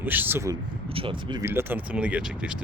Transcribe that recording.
0 3+1 villa tanıtımını gerçekleştirdik.